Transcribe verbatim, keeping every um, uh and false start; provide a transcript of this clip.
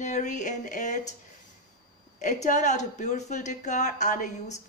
In it. It turned out a beautiful decor and a useful.